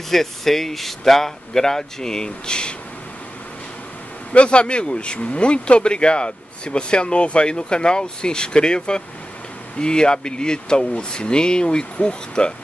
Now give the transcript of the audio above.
16 da Gradiente. Meus amigos, muito obrigado. Se você é novo aí no canal, se inscreva e habilita o sininho e curta.